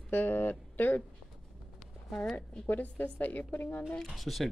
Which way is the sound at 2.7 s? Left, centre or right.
Left.